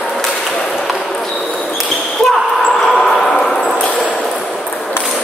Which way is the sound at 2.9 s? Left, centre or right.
Centre.